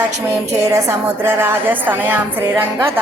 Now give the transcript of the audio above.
లక్ష్మీం క్షీరసముద్రరాజస్తనయాం Sriranga.